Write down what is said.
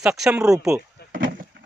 सक्षम रोपं.